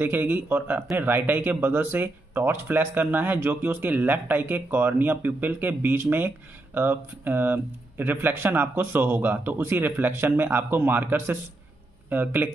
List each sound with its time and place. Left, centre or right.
0.0 s speech: right